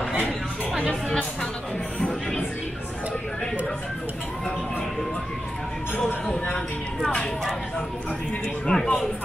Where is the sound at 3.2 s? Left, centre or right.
Centre.